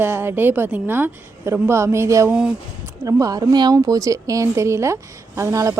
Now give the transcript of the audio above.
டே பார்த்திங்கன்னா ரொம்ப அமைதியாகவும் ரொம்ப அருமையாகவும் போச்சு. ஏன்னு தெரியல. அதனால்.